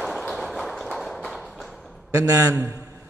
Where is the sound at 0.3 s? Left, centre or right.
Centre.